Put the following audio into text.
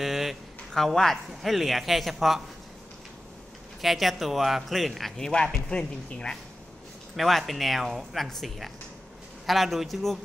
เขาวาดให้เหลือแค่เฉพาะ แค่เจ้าตัวคลื่นอ่ะทีนี้วาดเป็นคลื่นจริงๆแล้ว ไม่วาดเป็นแนวรังสีละ ถ้าเราดูรูป